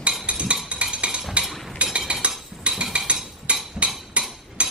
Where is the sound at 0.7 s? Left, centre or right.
Right.